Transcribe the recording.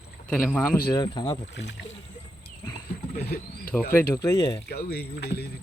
তাহলে মানুষের আর খানা থাকতো না। ঠোকরাই ঠোকরাই। কাউ এই।